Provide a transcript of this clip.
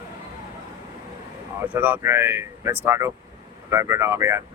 Shout out kay Mestrado. Driver na kami yan.